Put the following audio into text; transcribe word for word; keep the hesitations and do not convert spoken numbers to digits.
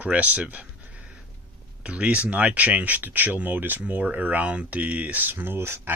Aggressive. The reason I changed to chill mode is more around the smooth.